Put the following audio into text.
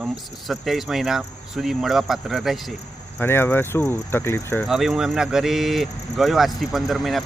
27 મહિના સુધી મળવાપાત્ર રહેશે. અને હવે શું તકલીફ છે? હવે હું એમના ઘરે ગયો આજથી 15 મહિના.